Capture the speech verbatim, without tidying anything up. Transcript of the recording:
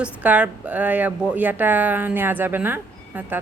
Scarf ইয়াটা নেওয়া যাবে না। তা।